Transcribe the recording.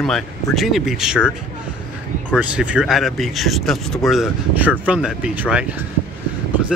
My Virginia Beach shirt. Of course, if you're at a beach, you're supposed to wear the shirt from that beach, right? Because